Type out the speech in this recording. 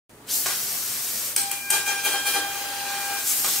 (no speech)